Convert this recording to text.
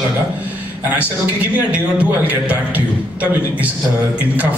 लगा। And I said, "Okay, give me a day or two, I'll get back to you." तब इनका।